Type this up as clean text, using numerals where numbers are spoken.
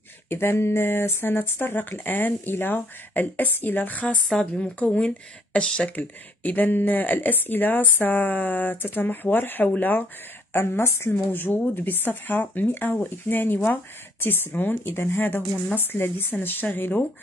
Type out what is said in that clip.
إذا سنتطرق الآن إلى الأسئلة الخاصة بمكون الشكل. إذا الأسئلة ستتمحور حول النص الموجود بالصفحة 192. إذا هذا هو النص الذي سنشتغل.